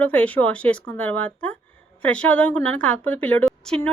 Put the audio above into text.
Face wash చేసుకున్న తర్వాత fresh అవుదాం అనుకున్నాను. కాకపోతే పిల్లడు చిన్న.